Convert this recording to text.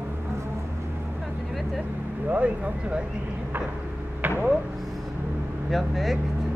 Kommt in die Mitte? Ja, ich komme zu weit in die Mitte. Ups. Perfekt.